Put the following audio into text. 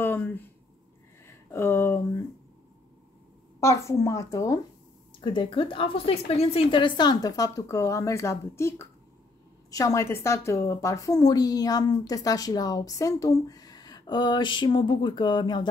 Parfumată, cât de cât. A fost o experiență interesantă faptul că am mers la boutique și am mai testat parfumuri, am testat și la Obsentum și mă bucur că mi-au dat.